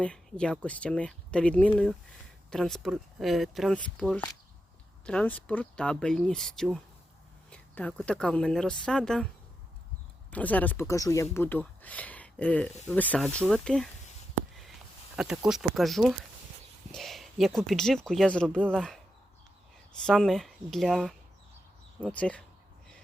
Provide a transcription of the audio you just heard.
Якостями та відмінною транспортабельністю. Так, отака в мене розсада. Зараз покажу, як буду висаджувати, а також покажу, яку підживку я зробила саме для цих.